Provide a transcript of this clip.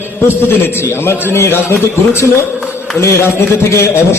প্রস্তুতি নিচ্ছি। আমার যিনি রাজনৈতিক গুরু ছিল উনি রাজনীতি থেকে অবসর।